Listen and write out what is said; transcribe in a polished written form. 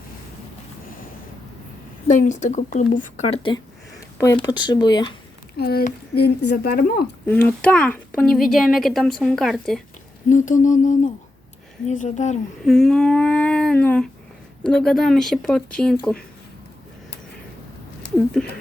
Daj mi z tego klubu w karty, bo ja potrzebuję. Ale za darmo? No ta, bo nie wiedziałem, jakie tam są karty. No to no, no, no. Nie za darmo. No, no. Dogadamy się po odcinku.